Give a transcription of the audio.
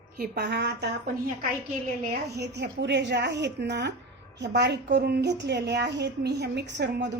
हे पहा, आता आपण ह्या काय केलेले आहेत, ह्या पुऱ्या ज्या आहेत ना, ह्या बारीक करून घेतलेल्या आहेत. मी ह्या मिक्सरमधून.